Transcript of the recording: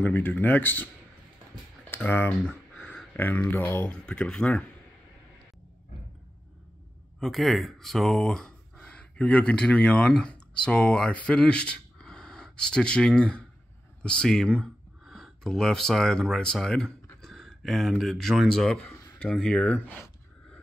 Going to be doing next. And I'll pick it up from there. Okay, so here we go, continuing on. So I finished stitching the seam, the left side and the right side, and it joins up down here.